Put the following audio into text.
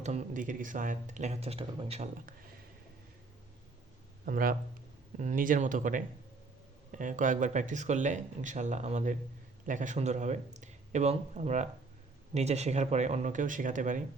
প্রথম দিকের কিছু আয়াত লেখার চেষ্টা করবো ইনশাআল্লাহ। আমরা নিজের মতো করে কয়েকবার প্র্যাকটিস করলে ইনশাআল্লাহ আমাদের লেখা সুন্দর হবে এবং আমরা নিজে শেখার পরে অন্যকেও শেখাতে পারি।